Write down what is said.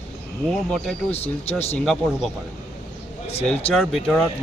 মোৰ মতেতো শিলচৰ ছিংগাপুৰ হ'ব পাৰে। শিলচৰ ভিতৰত।